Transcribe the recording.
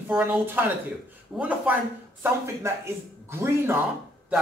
For an alternative. We want to find something that is greener.